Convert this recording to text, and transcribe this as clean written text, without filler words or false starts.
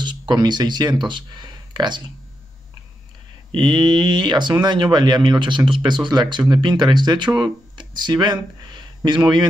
con 1600, casi. Y hace un año valía 1800 pesos la acción de Pinterest. De hecho, si ven, mis movimientos.